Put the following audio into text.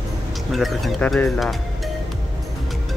Vamos a presentarles la